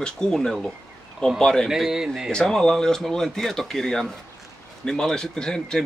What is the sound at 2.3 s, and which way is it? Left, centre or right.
Speech, centre.